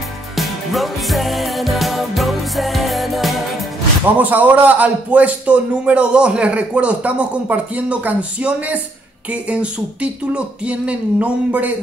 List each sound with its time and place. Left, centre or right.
0.4 s music: centre
4.0 s a man's voice: right